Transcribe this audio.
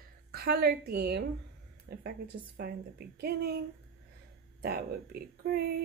Color theme. If I could just find the beginning, that would be great.